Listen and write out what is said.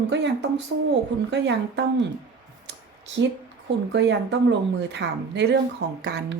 ก็ยังต้องสู้ คุณก็ยังต้อง คิด คุณก็ยังต้องลงมือทำในเรื่องของการ